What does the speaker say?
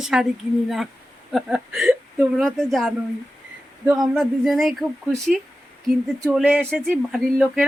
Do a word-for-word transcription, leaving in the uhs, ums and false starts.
শাড়ি কিনি না, তোমরা তো জানোই। তো আমরা দুজনেই খুব খুশি, কিন্তু চলে এসেছি বাড়ির লোকেরা।